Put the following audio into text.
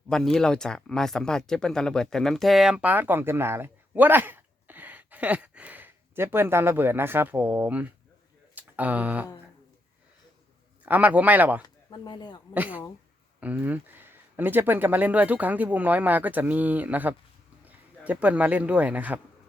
วันนี้เราจะมาสัมภาษณ์เจเปิลตามระเบิดแต่แมมแทมป้าดกล่องเต็มหนาเลยว่าได้ เจเปิลตามระเบิดนะครับผม เอามัดผมไม่แล้วบ่ มันไม่แล้วมันหยอง อืม อันนี้เจเปิลกันมาเล่นด้วยทุกครั้งที่บูมน้อยมาก็จะมีนะครับ เจเปิลมาเล่นด้วยนะครับ